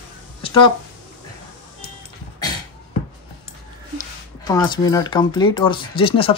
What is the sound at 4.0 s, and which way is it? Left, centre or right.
Speech, centre.